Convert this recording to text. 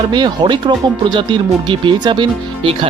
ফার্মে হরেক রকম প্রজাতির মুরগি পেয়ে যাবেন এখানে।